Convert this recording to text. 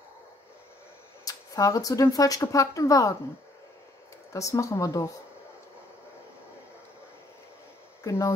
Fahre zu dem falsch geparkten Wagen. Das machen wir doch. Genau.